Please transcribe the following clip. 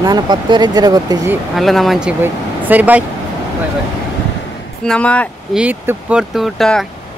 ನಾನು 10:30 ಜರ ಗೊತ್ತಿಜಿ ಅಲ್ಲ ನಮ್ಮ ಅಂಚಿ ಪೋಯ್. ಸರಿ ಬಾಯ್. ಬಾಯ್ ಬಾಯ್. ನಮ್ಮ ಈ ತುಪ್ಪೊರ್ತೂಟ.